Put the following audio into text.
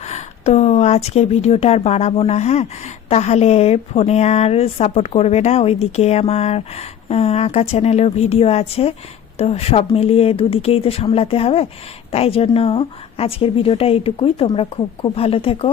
তো আজকের ভিডিওটা আর বাড়াবো না, হ্যাঁ, তাহলে ফোনে আর সাপোর্ট করবে না। ওইদিকে আমার আঁকা চ্যানেলেও ভিডিও আছে, তো সব মিলিয়ে দুদিকেই তো সামলাতে হবে। তাই জন্য আজকের ভিডিওটা এইটুকুই। তোমরা খুব খুব ভালো থেকো।